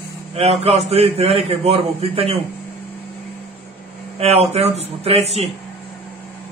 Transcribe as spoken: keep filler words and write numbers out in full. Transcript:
Evo, kao što vidite, velika je borba u pitanju. Evo, trenutno smo treći.